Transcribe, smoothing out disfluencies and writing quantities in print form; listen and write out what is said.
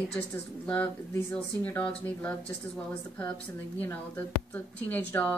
Just as love, these little senior dogs need love just as well as the pups and the, you know, the teenage dogs.